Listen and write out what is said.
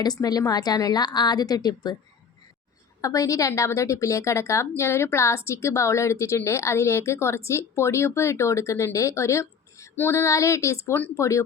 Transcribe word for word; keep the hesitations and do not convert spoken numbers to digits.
Smell മാറ്റാനുള്ള ആദ്യത്തെ tip. അപ്പോൾ ഇനി രണ്ടാമത്തെ ടിപ്പിലേക്ക് കടക്കാം. ഞാനൊരു പ്ലാസ്റ്റിക് ബൗൾ എടുത്തിട്ടുണ്ട്. അതിലേക്ക് കുറച്ച് പൊടിയുപ്പ് ഇട്ട് കൊടുക്കുന്നുണ്ട്. ഒരു മൂന്ന് നാല് ടീസ്പൂൺ പൊടിയുപ്പ്.